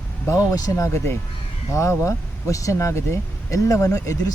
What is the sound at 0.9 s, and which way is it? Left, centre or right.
Speech, left.